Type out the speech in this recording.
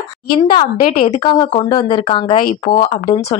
இந்த அப்டேட் எதுக்காக கொண்டு வந்திருக்காங்க இப்போது அப்படின்னு சொல்லி.